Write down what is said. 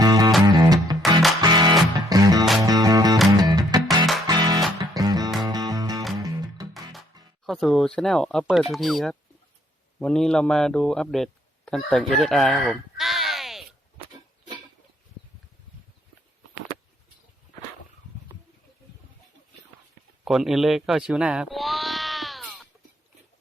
เข้าสู่ Channel Upper 2T ครับ วันนี้เรามาดูอัปเดตการแต่ง SSR ครับผม ก่อนอื่นเลยก็ชิวหน้าครับ